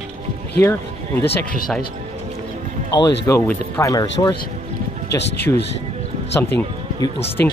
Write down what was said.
Here, in this exercise, always go with the primary source. Just choose something you instinctively.